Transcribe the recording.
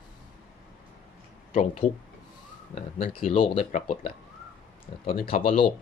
ตรงทุกข์ นั่นคือโลกได้ปรากฏแล้ว ตอนนี้คำว่าโลก